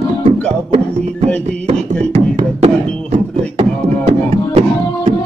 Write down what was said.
कब मिलही कहिके रद्दा जोहत रहिथौं।